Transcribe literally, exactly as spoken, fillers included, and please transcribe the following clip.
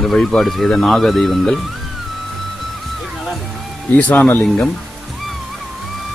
வழிபாடு செய்த நாக தெய்வங்கள், ஈசானலிங்கம்.